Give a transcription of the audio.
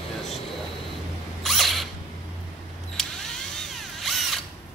Just